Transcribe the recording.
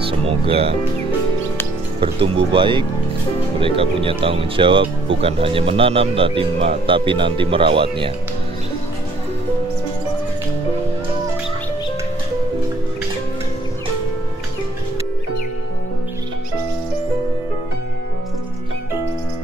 Semoga bertumbuh baik. Mereka punya tanggung jawab bukan hanya menanam, tapi nanti merawatnya.